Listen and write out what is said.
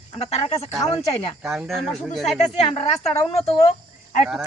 আমরা তার কাছে খাওয়ান চাই না, আমরা শুধু চাইতেছি আমরা রাস্তাটা উন্নত হোক আর একটু।